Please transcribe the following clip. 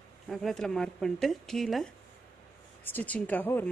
அகலத்தில் மார்க் பண்ணிட்டு கீழே ஸ்டிச்சிங்க்காக ஒரு